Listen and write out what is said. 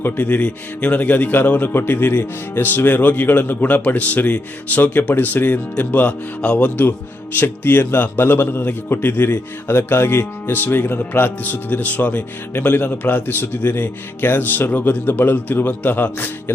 ಕೊಟ್ಟಿದ್ದೀರಿ. ನೀವು ನನಗೆ ಅಧಿಕಾರವನ್ನು ಕೊಟ್ಟಿದ್ದೀರಿ. ಯೇಸುವೆ, ರೋಗಿಗಳನ್ನು ಗುಣಪಡಿಸಿರಿ, ಸೌಖ್ಯಪಡಿಸಿರಿ ಎಂಬ ಆ ಒಂದು ಶಕ್ತಿಯನ್ನು, ಬಲವನ್ನು ನನಗೆ ಕೊಟ್ಟಿದ್ದೀರಿ. ಅದಕ್ಕಾಗಿ ಯೇಸುವೆ, ಈಗ ನಾನು ಪ್ರಾರ್ಥಿಸುತ್ತಿದ್ದೇನೆ ಸ್ವಾಮಿ. ನಿಮ್ಮಲ್ಲಿ ನಾನು ಪ್ರಾರ್ಥಿಸುತ್ತಿದ್ದೇನೆ. ಕ್ಯಾನ್ಸರ್ ರೋಗದಿಂದ ಬಳಲುತ್ತಿರುವಂತಹ.